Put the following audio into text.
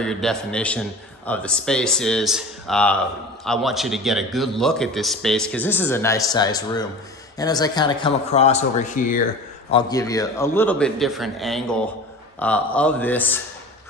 Your definition of the space is, I want you to get a good look at this space because this is a nice sized room. And as I kind of come across over here, I'll give you a little bit different angle of this.